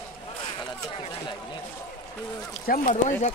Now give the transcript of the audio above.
100 200.